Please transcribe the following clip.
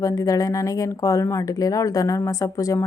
ಬಂದಿದ್ದಾಳೆ, ನನಗೇನು ಕಾಲ್ ಮಾಡಿರಲಿಲ್ಲ. ಅವಳು ಧನುರ್ಮಾಸ ಪೂಜೆ.